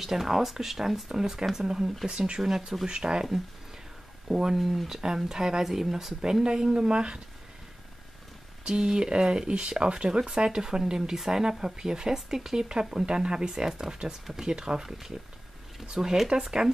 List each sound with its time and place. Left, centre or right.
0.0 s speech: centre
2.0 s speech: right
4.3 s speech: centre
4.6 s speech: centre
6.4 s speech: right
8.6 s speech: right
9.5 s speech: right; by 12.6 s centre
12.6 s speech: right
14.4 s speech: right
14.8 s speech: centre